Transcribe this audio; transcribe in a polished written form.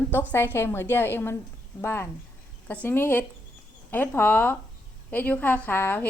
ตกใส่แค่มื้อเดียวเองมันบาน ก็สิมีเห็ดเผาะ เห็ดยูคาขาว